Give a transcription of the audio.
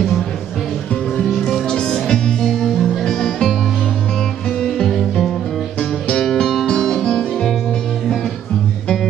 Just.